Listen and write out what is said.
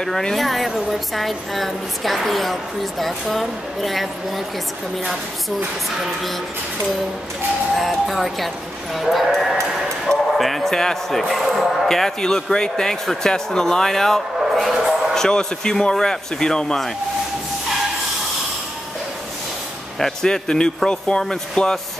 Or anything? Yeah, I have a website. It's kathylpriest.com, but I have one that's coming up soon. It's going to be full PowerCat. Fantastic. Kathy, you look great. Thanks for testing the line out. Thanks. Show us a few more reps if you don't mind. That's it, the new Proformance Plus.